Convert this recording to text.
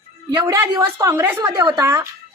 एवढ्या दिवस काँग्रेसमध्ये होता.